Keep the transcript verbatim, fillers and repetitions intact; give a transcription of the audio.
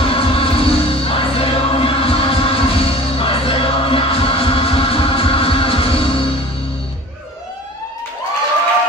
Barcelona, Barcelona.